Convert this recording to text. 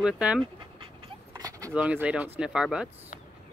With them, as long as they don't sniff our butts.